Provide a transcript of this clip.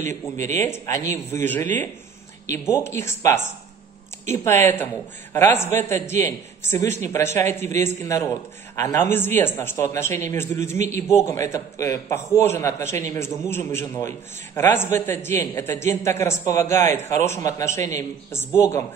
Умереть, они выжили, и Бог их спас. И поэтому, раз в этот день Всевышний прощает еврейский народ, а нам известно, что отношения между людьми и Богом это похоже на отношения между мужем и женой. Раз в этот день так располагает хорошим отношениям с Богом.